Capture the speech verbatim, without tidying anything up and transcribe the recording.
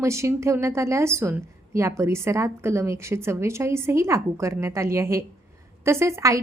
Machine ठेवण्यात आल्या असून या परिसरात कलम एकशे चव्वेचाळीसही लागू करण्यात आली आहे. तसेच आय.